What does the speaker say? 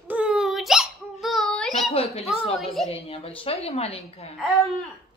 Какое колесо обозрения? Большое или маленькое?